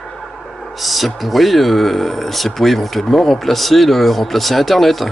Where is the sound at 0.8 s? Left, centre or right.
Centre.